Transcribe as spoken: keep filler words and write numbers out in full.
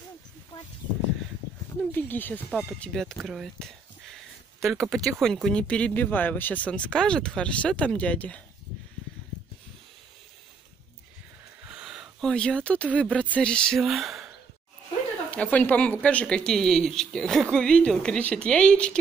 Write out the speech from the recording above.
Ну, беги, сейчас папа тебе откроет. Только потихоньку, не перебивай его. Сейчас он скажет, хорошо там, дядя? Ой, я тут выбраться решила. Афонь, покажи, какие яички. Как увидел, кричит, яички.